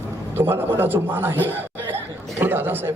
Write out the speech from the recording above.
तुम्हाला मला जो मान आहे तो दादासाहेब.